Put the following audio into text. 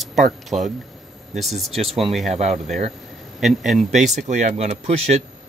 Spark plug. This is just one we have out of there. And basically I'm going to push it.